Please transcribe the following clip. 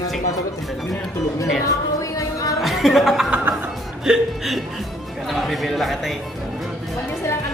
Sumasagot eh. Tulog na. Makakauwi ngayong araw. Kaya naman bibili lang kita eh. Huwag niyo silang.